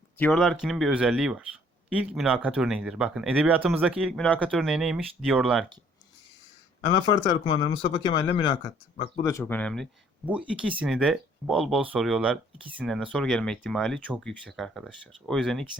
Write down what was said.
Diyorlar ki'nin bir özelliği var. İlk mülakat örneğidir. Bakın edebiyatımızdaki ilk mülakat örneği neymiş? Diyorlar ki. Anafartalar Kumandanı Mustafa Kemal ile mülakat. Bak bu da çok önemli. Bu ikisini de bol bol soruyorlar. İkisinden de soru gelme ihtimali çok yüksek arkadaşlar. O yüzden ikisini